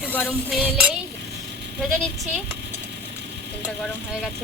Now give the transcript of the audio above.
গরম হয়ে এলেই ভেজে নিচ্ছি। তেলটা গরম হয়ে গেছে।